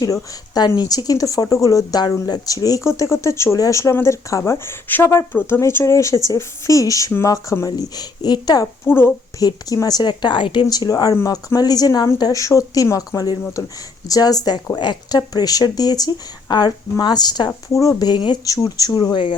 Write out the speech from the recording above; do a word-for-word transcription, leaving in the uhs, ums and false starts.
তার নিচে কিন্তু ফটোগুলো দারুণ লাগছিল। এই করতে করতে চলে আসলো আমাদের খাবার। সবার প্রথমে চলে এসেছে ফিশ মখমালি। এটা পুরো ভেটকি মাছের একটা আইটেম ছিল, আর মখমালি যে নামটা সত্যি মখমালির মতন। জাস্ট দেখো, একটা প্রেশার দিয়েছি আর মাছটা পুরো ভেঙে চুরচুর হয়ে গেছে।